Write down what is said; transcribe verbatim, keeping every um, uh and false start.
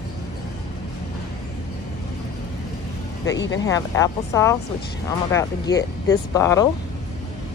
They even have applesauce, which I'm about to get this bottle.